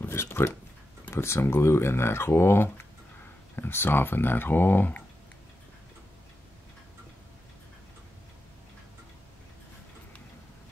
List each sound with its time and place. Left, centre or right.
0.0 s speech: left